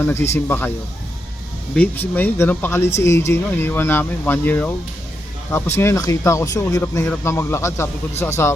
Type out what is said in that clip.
Nagsisimba kayo. Babe, may ganun pa kaliit si AJ, no? Iniwan namin, 1 year old. Tapos ngayon nakita ko siya, oh, hirap na hirap na maglakad. Sabi ko doon sa asawa.